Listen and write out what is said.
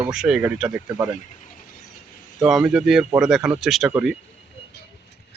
অবশ্যই এই গাড়িটা দেখতে পারেন। তো আমি যদি এর পরে দেখানোর চেষ্টা করি।